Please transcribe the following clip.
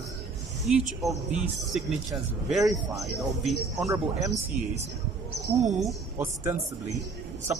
Each of these signatures verified of the honorable MCAs who ostensibly